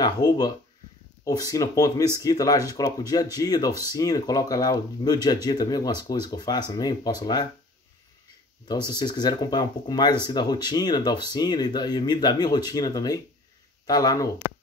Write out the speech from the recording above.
@oficina.mesquita. Lá a gente coloca o dia a dia da oficina, coloca lá o meu dia a dia também, algumas coisas que eu faço também, posto lá. Então, se vocês quiserem acompanhar um pouco mais assim da rotina da oficina e da minha rotina também, tá lá no